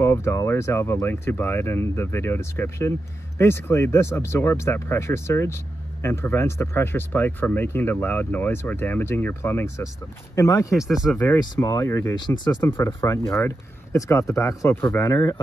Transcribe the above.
$12. I'll have a link to buy it in the video description. Basically, this absorbs that pressure surge and prevents the pressure spike from making the loud noise or damaging your plumbing system. In my case, this is a very small irrigation system for the front yard. It's got the backflow preventer.